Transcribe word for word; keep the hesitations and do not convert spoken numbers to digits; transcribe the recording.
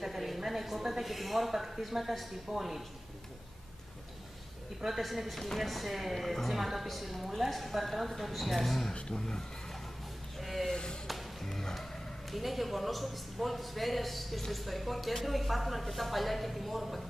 Εγκαταλελειμμένα οικόπεδα και τιμόρροπα κτίσματα στην πόλη. Η πρόταση είναι της κυρίας ε, Τζίμα Τόπης Συρμούλας και παρακαλώ να την παρουσιάσει. Ε, είναι γεγονός ότι στην πόλη της Βέροιας και στο ιστορικό κέντρο υπάρχουν αρκετά παλιά και τιμόρροπα.